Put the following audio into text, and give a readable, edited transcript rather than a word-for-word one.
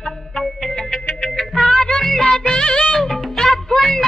కారున్నది, క్లబ్బున్నది.